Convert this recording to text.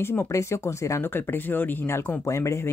Buenísimo precio, considerando que el precio original, como pueden ver, es